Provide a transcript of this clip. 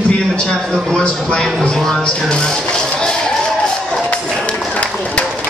And the Chatfield Boys for playing before us here tonight.